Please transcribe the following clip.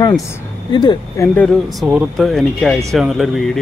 Friends, ഇത് എന്റെ ഒരു സുഹൃത്ത് എനിക്ക് അയച്ചു തന്നുള്ളൊരു വീഡിയോ.